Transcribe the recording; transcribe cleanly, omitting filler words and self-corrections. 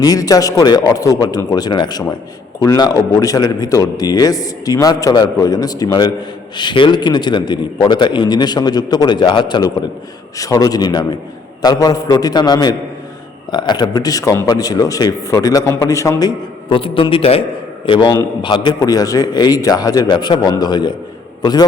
নীল চাষ করে অর্থ উপার্জন করেছিলেন একসময়। খুলনা ও বরিশালের ভিতর দিয়ে স্টিমার চলার প্রয়োজনে স্টিমারের শেল কিনেছিলেন তিনি। পরে তা ইঞ্জিনের সঙ্গে যুক্ত করে জাহাজ চালু করেন সরোজিনী নামে। তারপর ফ্লোটিলা নামের একটা ব্রিটিশ কোম্পানি ছিল, সেই ফ্লোটিলা কোম্পানির সঙ্গেই প্রতিদ্বন্দ্বিতায় এবং ভাগ্যের পরিহাসে এই জাহাজের ব্যবসা বন্ধ হয়ে যায়। প্রতিভা।